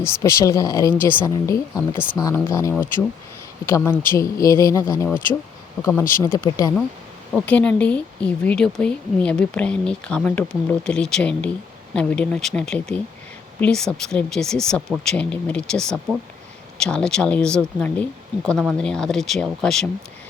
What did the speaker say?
స్పెషల్గా అరేంజ్ చేశానండి. ఆమెకు స్నానం కానివ్వచ్చు, ఇక మంచి ఏదైనా కానివ్వచ్చు, ఒక మనిషిని అయితే పెట్టాను. ఓకేనండి, ఈ వీడియోపై మీ అభిప్రాయాన్ని కామెంట్ రూపంలో తెలియచేయండి. నా వీడియో నచ్చినట్లయితే ప్లీజ్ సబ్స్క్రైబ్ చేసి సపోర్ట్ చేయండి. మీరు ఇచ్చే సపోర్ట్ చాలా చాలా యూజ్ అవుతుందండి. ఇంకొంతమందిని ఆదరించే అవకాశం.